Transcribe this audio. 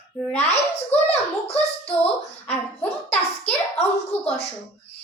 রাইমসগুলো মুখস্থ আর হোম টাস্কের অঙ্ক কষো।